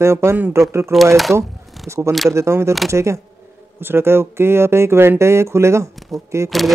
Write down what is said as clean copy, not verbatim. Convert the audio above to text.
हैं अपन, doctor crow आए तो इसको बंद कर देता हूँ। इधर कुछ है क्या? कुछ रखा है। ओके यहाँ पे एक वेंट है, ये खुलेगा। ओके खुल गया।